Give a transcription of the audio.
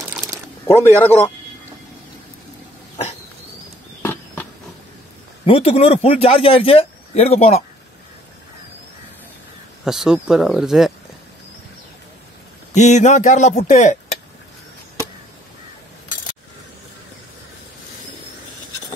குழம்பு இறக்குறோம். 100க்கு 100 full charge ஆயிடுச்சு. எடுக்க போறோம். சூப்பராக வருது. இதுதான் கேரளா புட்டு.